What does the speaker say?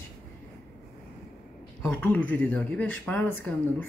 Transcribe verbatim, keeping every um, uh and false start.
او ټول وجود یې درد کوي. بیا شپاړس کاله نه.